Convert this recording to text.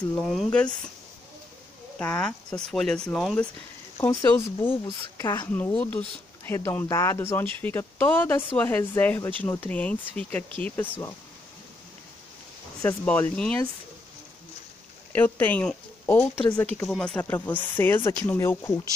Longas, tá? Suas folhas longas, com seus bulbos carnudos, arredondados, onde fica toda a sua reserva de nutrientes, fica aqui, pessoal. Essas bolinhas. Eu tenho outras aqui que eu vou mostrar pra vocês aqui no meu cultivo.